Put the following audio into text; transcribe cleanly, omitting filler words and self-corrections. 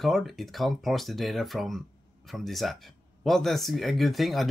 Card, it can't parse the data from this app. Well, that's a good thing. I